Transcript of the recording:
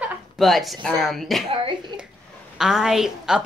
But, Sorry. I, up